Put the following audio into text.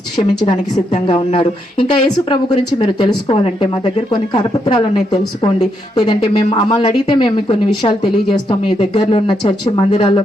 క్షమించడానికి సిద్ధంగా ఉన్నాడు. ఇంకా యేసు ప్రభు గురించి మీరు తెలుసుకోవాలంటే మా దగ్గర కొన్ని కరపత్రాలు ఉన్నాయి, తెలుసుకోండి. లేదంటే మేము మమ్మల్ని అడిగితే మేము మీకు కొన్ని విషయాలు తెలియజేస్తాం. మీ దగ్గరలో ఉన్న చర్చి మందిరాల్లో.